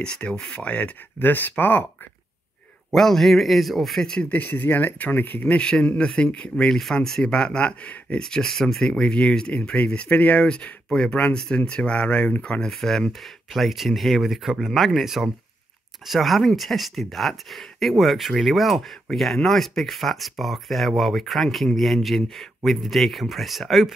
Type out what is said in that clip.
It still fired the spark. Well, here it is all fitted. This is the electronic ignition. Nothing really fancy about that. It's just something we've used in previous videos. Boyer Bransden to our own kind of plate in here with a couple of magnets on. So having tested that, it works really well. We get a nice big fat spark there while we're cranking the engine with the decompressor open.